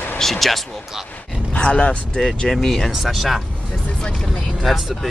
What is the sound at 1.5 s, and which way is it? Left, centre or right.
Speech, left.